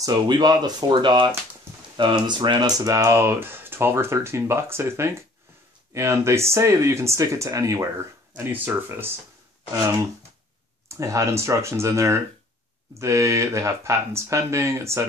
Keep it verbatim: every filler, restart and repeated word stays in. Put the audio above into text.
So we bought the four dot. Um, this ran us about twelve or thirteen bucks, I think. And they say that you can stick it to anywhere, any surface. Um, it had instructions in there. They, they have patents pending, et cetera.